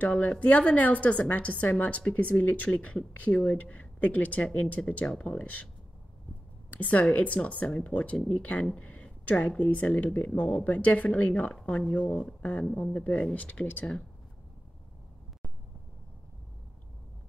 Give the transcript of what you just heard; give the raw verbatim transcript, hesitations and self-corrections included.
Dollop. The other nails doesn't matter so much because we literally cured the glitter into the gel polish. So it's not so important. You can drag these a little bit more, but definitely not on your um, on the burnished glitter.